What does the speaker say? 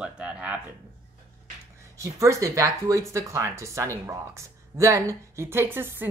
Let that happen. He first evacuates the clan to Sunningrocks. Then, he takes his